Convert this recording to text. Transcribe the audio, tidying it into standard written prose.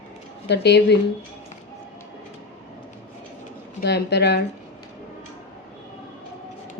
The Devil, the Emperor.